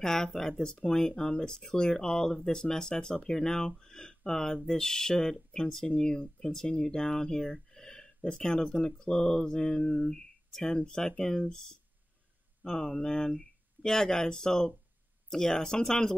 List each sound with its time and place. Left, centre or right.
0.0 s speech: centre
7.7 s a sound: centre
8.2 s speech: centre
12.6 s speech: centre